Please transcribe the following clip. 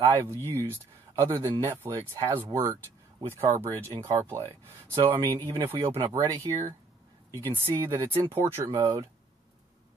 I've used other than Netflix has worked with CarBridge and CarPlay. So, I mean, even if we open up Reddit here, you can see that it's in portrait mode.